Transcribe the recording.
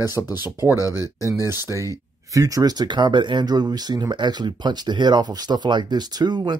Mess up the support of it in this state. Futuristic Combat Android, we've seen him actually punch the head off of stuff like this too when it